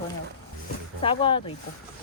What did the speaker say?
사과도 있고.